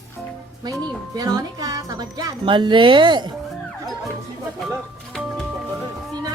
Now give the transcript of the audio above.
My name, Veronica Tabadyan. Mali.